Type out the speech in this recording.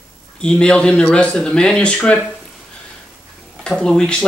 Emailed him the rest of the manuscript. A couple of weeks